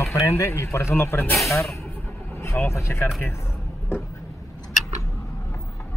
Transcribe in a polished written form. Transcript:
No prende y por eso no prende el carro. Vamos a checar qué es.